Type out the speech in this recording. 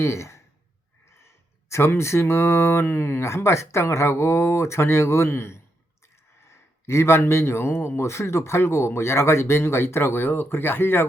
점심은 한밭식당을 하고 저녁은 일반 메뉴, 뭐 술도 팔고 뭐 여러 가지 메뉴가 있더라고요. 그렇게 하려고.